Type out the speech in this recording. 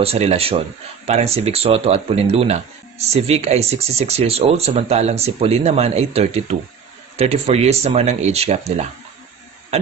Sa relasyon. Parang si Vic Sotto at Pauleen Luna. Si Vic ay 66 years old, samantalang si Pauleen naman ay 32. 34 years naman ang age gap nila.